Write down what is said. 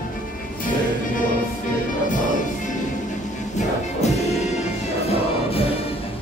Ziemi polskiej dla Polski, za twoim światowem.